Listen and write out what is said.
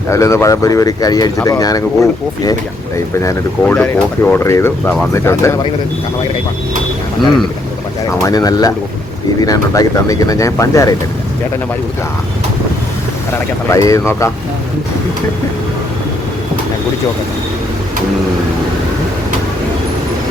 രാവിലെ ഒന്ന് പഴംപൊരി ഒരു കടി അടിച്ചിട്ട് ഞാനങ്ങ് പോകും. ഇപ്പം ഞാനൊരു cold coffee order ചെയ്തു, ദാ വന്നിട്ടുണ്ട്. പറയുന്നത് കാരണം ഭയങ്കര കയ്പാണ്. സാമാന്യം നല്ല രീതിയിലാണ് ഉണ്ടാക്കി തന്നിരിക്കുന്നത്. ഞാൻ പഞ്ചാര ഇട്ടിട്ടില്ല. ചേട്ടൻ ഞാൻ വാരി കൊടുക്കുക. കട അടയ്ക്കാൻ ട്രൈ ചെയ്ത് നോക്കാം. ഞാൻ കുടിച്ചു നോക്കാം.